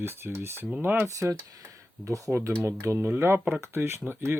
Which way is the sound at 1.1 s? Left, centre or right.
Right.